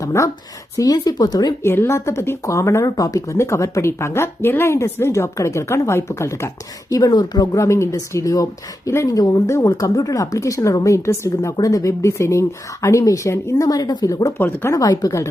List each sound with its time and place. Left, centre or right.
0.0 s speech: left
0.8 s speech: left
1.6 s speech: left
2.8 s speech: left
3.3 s speech: left
6.9 s speech: left
7.5 s speech: left
9.0 s speech: left
9.5 s speech: left
11.5 s speech: left
13.7 s speech: left
14.3 s speech: left
14.8 s speech: left